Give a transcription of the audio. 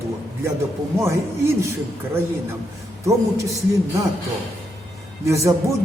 Для допомоги іншим країнам, в тому числі НАТО. Не забудьмо.